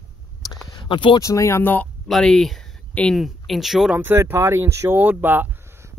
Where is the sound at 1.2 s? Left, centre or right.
Left.